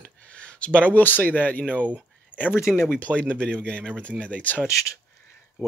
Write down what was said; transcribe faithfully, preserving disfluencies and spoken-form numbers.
So, but I will say that, you know, everything that we played in the video game, everything that they touched,